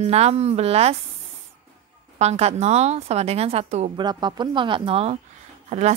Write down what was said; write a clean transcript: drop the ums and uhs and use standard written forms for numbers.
16 pangkat 0 sama dengan 1. Berapapun pangkat 0 adalah